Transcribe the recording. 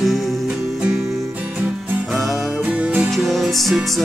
I was just 6.